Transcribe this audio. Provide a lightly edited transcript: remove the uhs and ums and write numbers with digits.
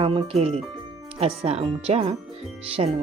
कामं केली, असा आमच्या शनिवार.